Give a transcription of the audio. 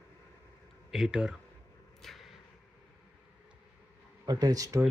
Heater, attach toilet.